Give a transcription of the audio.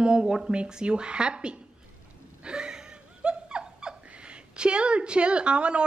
What makes you happy? Chill, chill. அவனோட.